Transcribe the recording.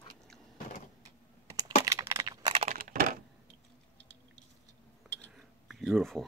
Beautiful.